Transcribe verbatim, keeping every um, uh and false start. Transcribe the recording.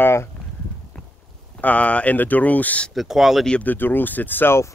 Uh, and the durus, the quality of the durus itself.